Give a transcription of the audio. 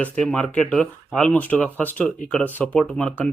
చేస్తే market ఆల్మోస్ట్గా first ఇక్కడ support మనకు.